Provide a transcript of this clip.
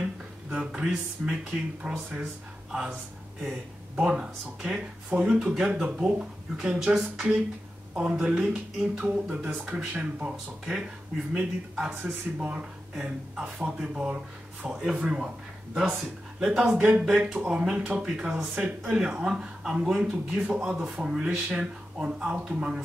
The grease making process as a bonus, okay? For you to get the book, you can just click on the link into the description box, okay? We've made it accessible and affordable for everyone. That's it. Let us get back to our main topic. As I said earlier on, I'm going to give you all the formulation on how to manufacture.